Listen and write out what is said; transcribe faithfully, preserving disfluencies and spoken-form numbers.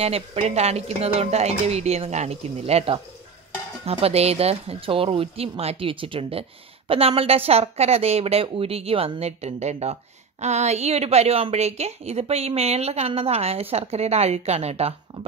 ഞാൻ എപ്പോഴും കാണിക്കുന്നത് കൊണ്ട് അതിന്റെ വീഡിയോ ഒന്നും കാണിക്കുന്നില്ല കേട്ടോ. അപ്പോൾ ദേ ഇത് ചോറ് ഊറ്റി മാറ്റി വെച്ചിട്ടുണ്ട്. അപ്പം നമ്മളുടെ ശർക്കര ദേ ഇവിടെ ഉരുകി വന്നിട്ടുണ്ട് കേട്ടോ. ഈ ഒരു പരുവാകുമ്പോഴേക്ക് ഇതിപ്പോൾ ഈ മേളിൽ കാണുന്നത് ശർക്കരയുടെ അഴുക്കാണ് കേട്ടോ. അപ്പോൾ.